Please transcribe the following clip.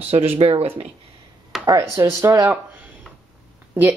So just bear with me. Alright, so to start out, get